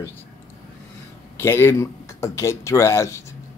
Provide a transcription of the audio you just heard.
Get dressed.